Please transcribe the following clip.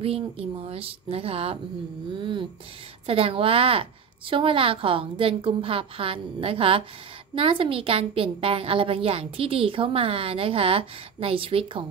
Emerge นะคะ แสดงว่าช่วงเวลาของเดือนกุมภาพันธ์นะคะ น่าจะมีการเปลี่ยนแปลงอะไรบางอย่างที่ดีเข้ามานะคะ ในชีวิตของ